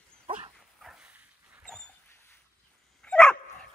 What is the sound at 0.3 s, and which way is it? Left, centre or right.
Dog, right.